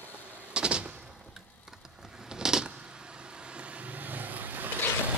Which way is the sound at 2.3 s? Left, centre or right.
Centre.